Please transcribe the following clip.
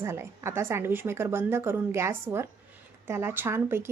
झाला आहे. आता सँडविच मेकर बंद करून गॅसवर त्याला छानपैकी.